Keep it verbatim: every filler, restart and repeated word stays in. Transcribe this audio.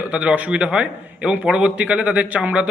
তাদের অসুবিধা হয় এবং পরবর্তীকালে তাদের চামড়াতেও।